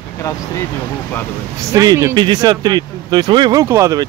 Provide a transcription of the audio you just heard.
Как раз в среднюю мы укладываем. В среднюю, 53. То есть вы укладываете.